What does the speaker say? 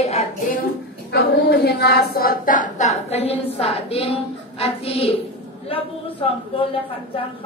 At ding, kahuhhinga sot tahtah kahinsah ding, ati. Labu 91 chang